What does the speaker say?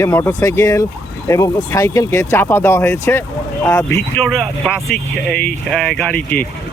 Motorcycle এবং সাইকেলকে চাপা দেওয়া হয়েছে। ভিক্টর ক্লাসিক এই গাড়িটি।